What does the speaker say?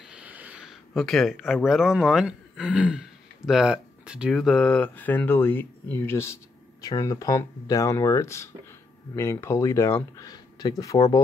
Okay, I read online that to do the fin delete, you just turn the pump downwards, meaning pulley down, take the 4 bolts.